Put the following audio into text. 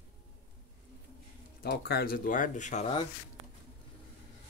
Tá o Carlos Eduardo do Xará.